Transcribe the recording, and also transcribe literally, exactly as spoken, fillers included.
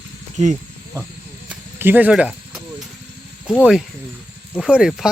কি কি পাইছো ওটা? কই? ওরে।